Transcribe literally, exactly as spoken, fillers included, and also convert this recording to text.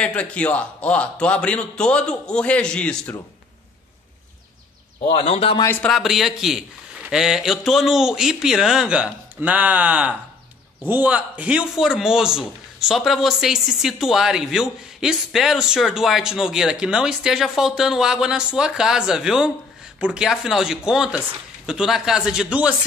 Aqui, ó. Ó, tô abrindo todo o registro. Ó, não dá mais pra abrir aqui. É, eu tô no Ipiranga, na rua Rio Formoso, só pra vocês se situarem, viu? Espero, senhor Duarte Nogueira, que não esteja faltando água na sua casa, viu? Porque, afinal de contas, eu tô na casa de duas